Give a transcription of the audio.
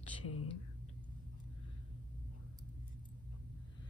Chain.